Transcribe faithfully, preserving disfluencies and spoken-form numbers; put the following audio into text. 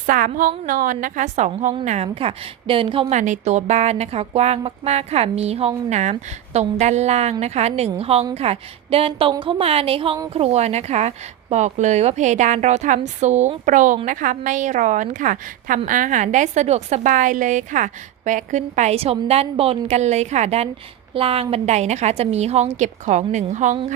สาม ห้องนอนนะคะ สอง ห้องน้ำค่ะ เดินเข้ามาในตัวบ้านนะคะ กว้างมากๆค่ะ มีห้องน้ำตรงด้านล่างนะคะ หนึ่ง ห้องค่ะ เดินตรงเข้ามาในห้องครัวนะคะ บอกเลยว่าเพดานเราทำสูงโปร่งนะคะ ไม่ร้อนค่ะทำอาหารได้สะดวกสบายเลยค่ะ แวะขึ้นไปชมด้านบนกันเลยค่ะ ด้านล่างบันไดนะคะ จะมีห้องเก็บของหนึ่งห้องค่ะ